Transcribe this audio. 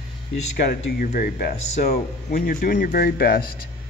You just got to do your very best. So when you're doing your very best,